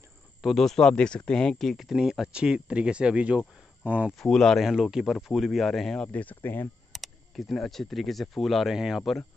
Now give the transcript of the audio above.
तो दोस्तों आप देख सकते हैं कि कितनी अच्छी तरीके से अभी जो फूल आ रहे हैं, लौकी पर फूल भी आ रहे हैं। आप देख सकते हैं कितने अच्छे तरीके से फूल आ रहे हैं यहाँ पर।